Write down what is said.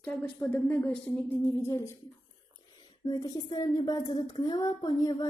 Czegoś podobnego jeszcze nigdy nie widzieliśmy. No i ta historia mnie bardzo dotknęła, ponieważ